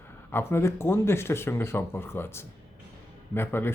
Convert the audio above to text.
আপনাদের কোন দেশটার সঙ্গে সম্পর্ক আছে? নেপালের?